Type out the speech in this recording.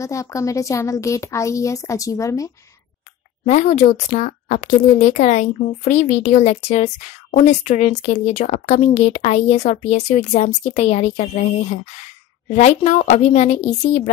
स्वागत है आपका मेरे channel gate IES achiever में। मैं हूं ज्योत्सना, आपके लिए लेकर आई हूं free video lectures उन स्टूडेंट्स के लिए जो upcoming gate IES और PSU exams की तैयारी कर रहे हैं। राइट now अभी मैंने ECE।